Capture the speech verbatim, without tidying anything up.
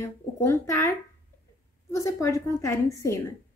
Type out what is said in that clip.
O contar, você pode contar em cena.